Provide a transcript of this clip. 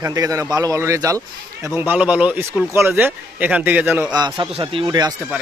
এখান থেকে যেন ভালো ভালো রেজাল্ট এবং ভালো ভালো স্কুল কলেজে এখান থেকে যেন ছাত্রছাত্রী উঠে আসতে পারে।